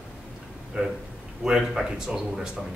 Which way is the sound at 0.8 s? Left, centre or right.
Centre.